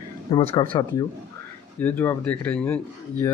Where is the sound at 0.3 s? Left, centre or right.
Centre.